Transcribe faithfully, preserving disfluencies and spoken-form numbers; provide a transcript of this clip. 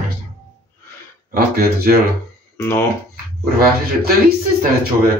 A pierdziele. No. Kurwa, to jakiś system jest, człowiek.